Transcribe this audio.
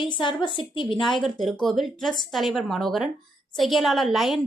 சர்வசித்தி விநாயகர் திருக்கோவில் டிரஸ்ட் தலைவர் மனோகரன், செயலாளர் லயன்.